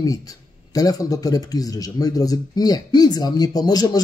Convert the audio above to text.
Mit. Telefon do torebki z ryżem. Moi drodzy, nie, nic wam nie pomoże.